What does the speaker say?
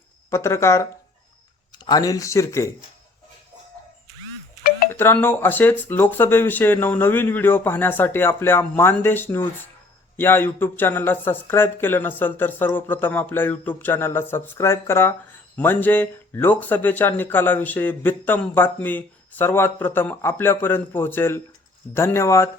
पत्रकार अनिल शिर्के. मित्रांनो, असेच लोकसभेविषयी नवनवीन व्हिडिओ पाहण्यासाठी आपल्या माणदेश न्यूज या यूट्यूब चॅनलला सबस्क्राईब केलं नसेल तर सर्वप्रथम आपल्या यूट्यूब चॅनलला सबस्क्राईब करा, म्हणजे लोकसभेच्या निकालाविषयी बित्तम बातमी सर्वात प्रथम आपल्यापर्यंत पोहोचेल. धन्यवाद.